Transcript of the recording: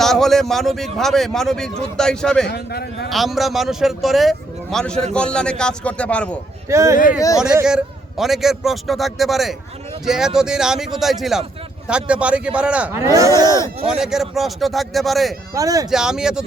তাহলে মানবিকভাবে, মানবিক যোদ্ধা হিসাবে আমরা মানুষের তরে, মানুষের কল্যাণে কাজ করতে পারবো। অনেকের অনেকের প্রশ্ন থাকতে পারে যে এতদিন আমি কোথায় ছিলাম, থাকতে পারে কি পারে না? অনেকের প্রশ্ন থাকতে পারে যে আমি এতদিন